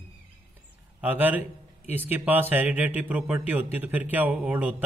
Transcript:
अगर इसके पास hereditary property होती तो फिर क्या होल्ड होता?